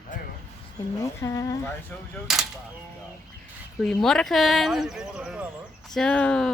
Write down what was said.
เห็นไหมคะ Goedemorgen. Zo.